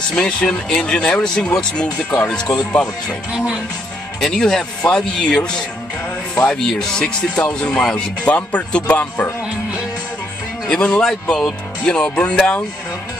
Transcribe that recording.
Transmission, engine, everything what's move the car. It's called a powertrain. And you have 5 years, 5 years, 60,000 miles, bumper to bumper. Even light bulb, burn down.